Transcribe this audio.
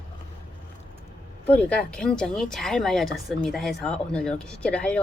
뿌리가 굉장히 잘 말려졌습니다. 해서 오늘 이렇게 식재를 하려고.